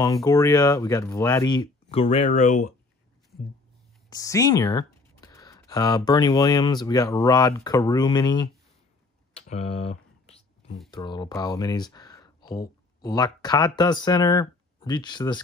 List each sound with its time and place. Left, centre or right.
0.0 s speech: centre; by 2.7 s left
4.1 s speech: centre
9.5 s typing: left
10.9 s speech: centre